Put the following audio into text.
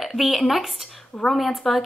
The next romance book